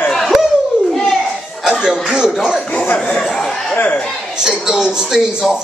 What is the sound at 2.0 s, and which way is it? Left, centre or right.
Speech, centre.